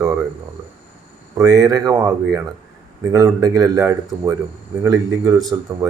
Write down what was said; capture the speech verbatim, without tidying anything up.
പറയുന്നത്. പ്രേരകമാകുകയാണ്. നിങ്ങളുണ്ടെങ്കിൽ എല്ലായിടത്തും വരും, നിങ്ങളില്ലെങ്കിൽ ഒരു സ്ഥലത്തും.